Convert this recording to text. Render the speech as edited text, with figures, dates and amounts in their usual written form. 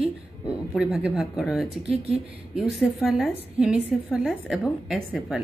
উপরিভাগে ভাগ করা হয়েছে। কি কি? ইউসেফালাস, হেমিসেফালাস এবং অ্যাসেফালাস।